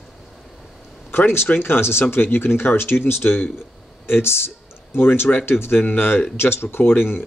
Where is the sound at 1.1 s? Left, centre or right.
Left.